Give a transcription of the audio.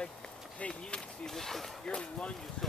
Hey, you need to see this. Your lunge is so.